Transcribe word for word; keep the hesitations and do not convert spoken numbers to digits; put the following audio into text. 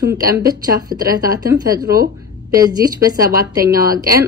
ቀን ብቻ ፍጥረታትን ፈጥሮ በዚች በሰባተኛዋ ቀን።